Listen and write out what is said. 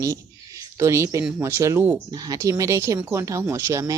ตัวนี้เป็นหัวเชื้อลูกนะคะ ที่ไม่ได้เข้มข้นเท่าหัวเชื้อแม่